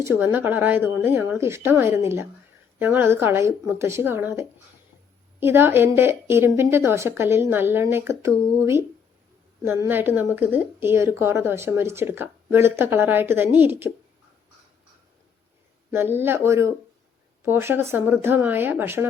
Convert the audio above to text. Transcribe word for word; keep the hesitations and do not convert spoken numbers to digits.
ചുവന്ന കളറായതുകൊണ്ട് ഞങ്ങൾക്ക് ഇഷ്ടമായിരുന്നില്ല. ഞങ്ങളത് കളയും മുത്തശ്ശി കാണാതെ. ഇതാ എന്റെ ഇരുമ്പിന്റെ ദോശക്കല്ലിൽ നല്ലെണ്ണയൊക്കെ തൂവി നന്നായിട്ട് നമുക്കിത് ഈ ഒരു കോറ ദോശ മൊരിച്ചെടുക്കാം. വെളുത്ത കളറായിട്ട് തന്നെ ഇരിക്കും. നല്ല ഒരു പോഷക സമൃദ്ധമായ ഭക്ഷണം.